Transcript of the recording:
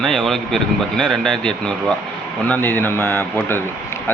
எவ்வளோக்கு போயிருக்குன்னு பார்த்தீங்கன்னா 2800 ரூவா 1ஆம் தேதி நம்ம போட்டது.